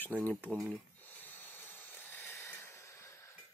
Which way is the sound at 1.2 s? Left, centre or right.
Left.